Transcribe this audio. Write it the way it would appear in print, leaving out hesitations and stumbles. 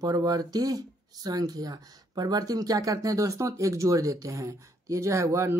परवर्ती संख्या, परवर्ती में क्या करते हैं दोस्तों, एक जोड़ देते हैं। ये जो है वह।